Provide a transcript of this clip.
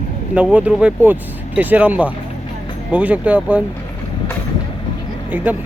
90 रुपये पोच केशर आंबा बघू शकतो आपण एकदम.